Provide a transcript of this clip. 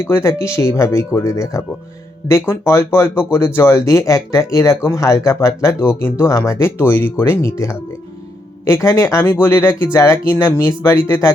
করে থাকি সেইভাবেই করে দেখাবো। দেখুন, অল্প অল্প করে জল দিয়ে একটা এরকম হালকা পাতলা ডো কিন্তু আমাদের তৈরি করে নিতে হবে। এখানে আমি বলে রাখি, যারা কিনা মেস বাড়িতে থাকে।